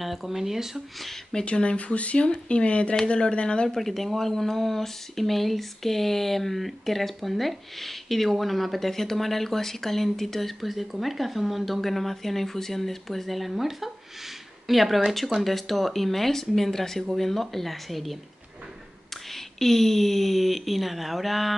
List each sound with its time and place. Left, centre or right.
0.0 s speech: centre
1.4 s speech: left
2.0 s speech: left
2.2 s speech: left
3.7 s speech: centre
19.3 s speech: centre